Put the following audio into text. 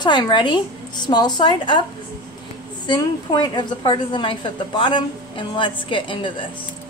Time, ready? Small side up, thin point of the part of the knife at the bottom, and let's get into this.